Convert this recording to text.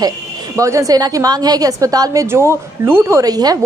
है। बहुजन सेना की मांग है कि अस्पताल में जो लूट हो रही है।